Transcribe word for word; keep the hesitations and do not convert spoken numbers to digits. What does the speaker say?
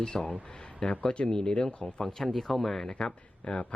ที่สองนะครับก็จะมีในเรื่องของฟังก์ชันที่เข้ามานะครับ